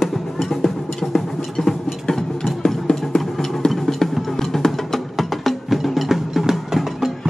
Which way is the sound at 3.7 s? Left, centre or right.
Centre.